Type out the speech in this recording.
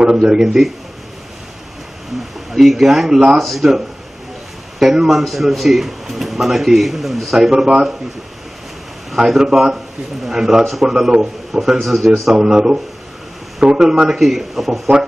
జరిగింది. ఈ gang last 10 months నుంచి మనకి సైబరాబాద్, హైదరాబాద్ అండ్ రాచకొండలో ఒఫెన్సెస్ చేస్తూ ఉన్నారు. టోటల్ మనకి ఒక